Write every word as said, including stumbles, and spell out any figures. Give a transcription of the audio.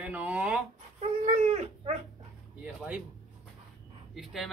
नौ। ये भाई इस टाइम।